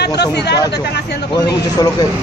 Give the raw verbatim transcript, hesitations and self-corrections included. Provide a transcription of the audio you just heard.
Atrocidad lo que están haciendo conmigo. Muchachos, lo que...